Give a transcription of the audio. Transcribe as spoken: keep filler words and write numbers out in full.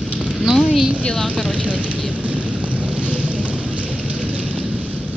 Ну и дела, короче, вот такие.